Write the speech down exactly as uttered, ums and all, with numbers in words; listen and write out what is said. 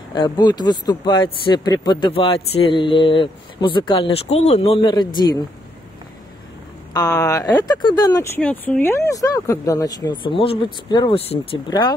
Будет выступать преподаватель музыкальной школы номер один. А это когда начнется? Ну, я не знаю, когда начнется. Может быть, с первого сентября.